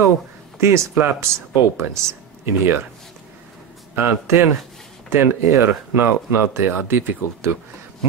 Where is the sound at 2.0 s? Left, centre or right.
Right.